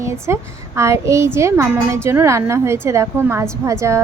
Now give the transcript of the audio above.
নিয়েছে। আর এই যে মামামের জন্য রান্না হয়েছে দেখো, মাছ ভাজা,